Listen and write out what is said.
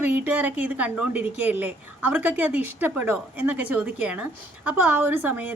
വീട്ടുകാരൊക്കെ ഇത് കണ്ടുകൊണ്ടിരിക്കുകയല്ലേ, അവർക്കൊക്കെ അത് ഇഷ്ടപ്പെടോ എന്നൊക്കെ ചോദിക്കുകയാണ്. അപ്പോൾ ആ ഒരു സമയത്ത്.